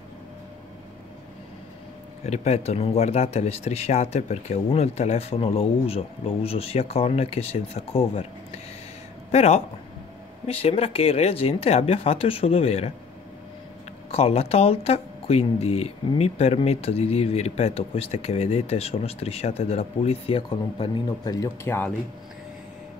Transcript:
Ripeto, non guardate le strisciate perché uno il telefono lo uso sia con che senza cover. Però mi sembra che il reagente abbia fatto il suo dovere. Colla tolta, quindi mi permetto di dirvi, ripeto, queste che vedete sono strisciate della pulizia con un pannino per gli occhiali.